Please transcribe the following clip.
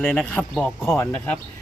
เลยนะครับ บอกก่อนนะครับ